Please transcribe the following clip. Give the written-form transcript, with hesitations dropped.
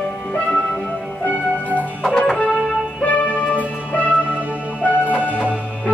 (no speech)